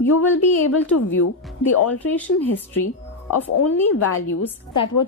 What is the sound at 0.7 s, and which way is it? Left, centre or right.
A woman's voice, left.